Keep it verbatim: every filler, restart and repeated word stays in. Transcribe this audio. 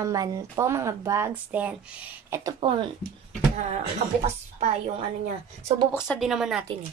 Naman po mga bags. Then, ito po, uh, kabukas pa yung ano niya. So, bubuksan din naman natin eh.